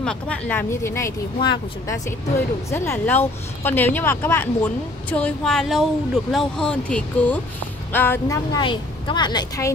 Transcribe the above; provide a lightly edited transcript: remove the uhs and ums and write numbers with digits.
Mà các bạn làm như thế này thì hoa của chúng ta sẽ tươi được rất là lâu. Còn nếu như mà các bạn muốn chơi hoa lâu được lâu hơn thì cứ 5 ngày các bạn lại thay.